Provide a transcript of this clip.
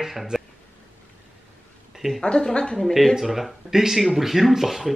Тий. Одоо 6 дахь юм тий. 6. Дээшээгээ бүр хэрүүл болох.